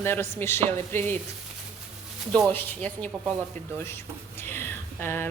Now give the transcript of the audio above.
Мене розсмішили. Привіт. Дощ. Я сьогодні попала під дощ.